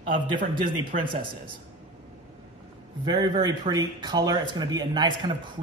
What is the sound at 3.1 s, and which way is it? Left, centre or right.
Speech, centre.